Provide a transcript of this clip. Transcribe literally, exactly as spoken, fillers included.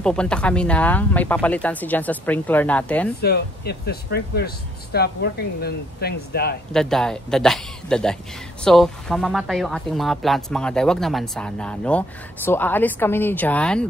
Pupunta kami ng may papalitan si Jan sa sprinkler natin. So if the sprinklers stop working, then things die. The die, the die, the die. So, mamamatay yung ating mga plants, mga day. Wag naman sana, no? So, aalis kami ni Jan.